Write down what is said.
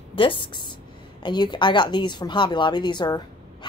discs. And I got these from Hobby Lobby. These are